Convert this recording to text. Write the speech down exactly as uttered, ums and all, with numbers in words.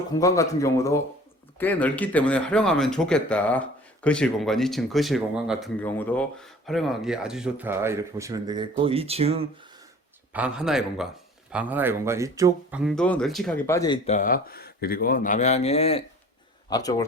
공간 같은 경우도 꽤 넓기 때문에 활용하면 좋겠다. 거실 공간, 이 층 거실 공간 같은 경우도 활용하기 아주 좋다. 이렇게 보시면 되겠고, 이 층 방 하나의 공간, 방 하나의 공간, 이쪽 방도 널찍하게 빠져 있다. 그리고 남향의 앞쪽으로.